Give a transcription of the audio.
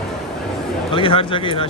बल्कि हर जगह।